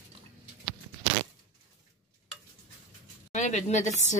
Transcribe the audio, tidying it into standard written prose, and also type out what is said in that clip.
أنا بعد ما درت.